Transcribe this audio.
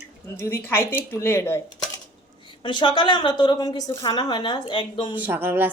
যদি খাইতে একটু লেট হয়, মানে সকালে আমরা তো ওরকম কিছু খানা হয় না একদম। সকালবেলা।